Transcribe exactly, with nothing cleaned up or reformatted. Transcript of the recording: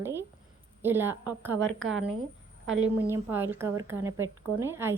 ఇలా కవర్ కానీ, aluminium foil cover కానీ పెట్టుకొని.